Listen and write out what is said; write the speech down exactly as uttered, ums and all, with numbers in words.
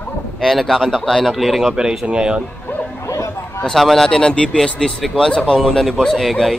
Eh, nagkakandak tayo ng clearing operation ngayon. Kasama natin ang D P S District one sa pangunguna ni Boss Egay.